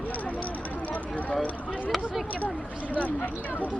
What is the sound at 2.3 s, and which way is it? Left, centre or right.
Speech, left.